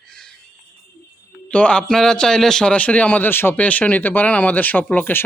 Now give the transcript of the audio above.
তো আপনারা চাইলে সরাসরি আমাদের শপে এসে নিতে পারেন। আমাদের শপ লোকেশন।